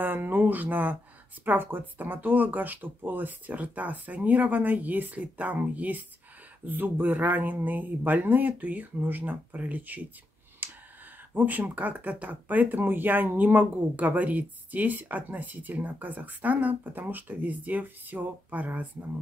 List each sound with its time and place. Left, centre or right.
0.0 s speech: right
10.6 s clicking: right
11.3 s speech: right